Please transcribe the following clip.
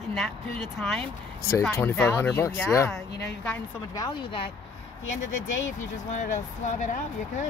In that period of time, save 2,500 bucks. Yeah, you know, you've gotten so much value that at the end of the day, if you just wanted to swap it out, you could.